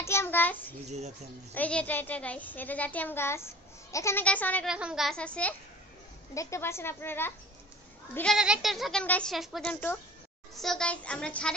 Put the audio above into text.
জাতিয়াম গাছ, এই যে এটা গাইস, এটা জাতিয়াম গাছ। এখানে গাছ অনেক রকম গাছ আছে, দেখতে পাচ্ছেন আপনারা। ভিডিওটা দেখতে থাকেন গাইস শেষ পর্যন্ত। সো গাইস আমরা ছাদে।